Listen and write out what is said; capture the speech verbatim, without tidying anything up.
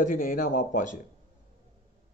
વિદ્યાર્થીને ઇનામ આપવાશે.